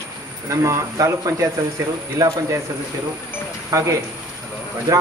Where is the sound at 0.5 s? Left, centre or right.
Right.